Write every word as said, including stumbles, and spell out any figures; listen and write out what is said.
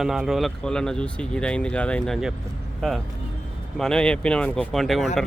నాలుగు రోజులకు కోళ్ళన్న చూసి ఇది అయింది కాదైంది అని చెప్తారు. మనమే చెప్పినాం అనుకో, కొంటే కొంటారు.